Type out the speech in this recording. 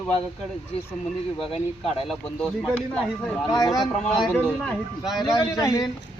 विभागाकडे जे संबंधित विभागाने काढायला बंदोबस्त मागितला, आणि मोठ्या प्रमाणात बंदोबस्त. गायरान जमीन.